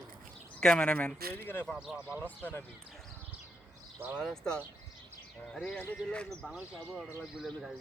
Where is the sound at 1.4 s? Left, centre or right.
Left.